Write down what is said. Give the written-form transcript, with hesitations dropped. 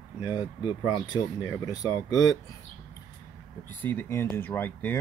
No little problem tilting there, but it's all good. But you see the engine's right there.